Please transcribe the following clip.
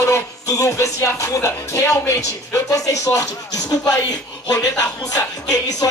Tudo vê se afunda. Realmente, eu tô sem sorte. Desculpa aí, roleta russa, que isso.